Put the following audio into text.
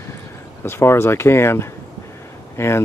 As far as I can, and